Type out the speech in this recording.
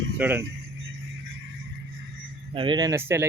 చూడండి. నా వీడియో నచ్చితే.